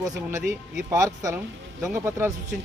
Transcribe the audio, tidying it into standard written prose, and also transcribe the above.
కోసం ఉన్నది. ఈ పార్క్ స్థలం దొంగ పత్రాలు సృష్టించి.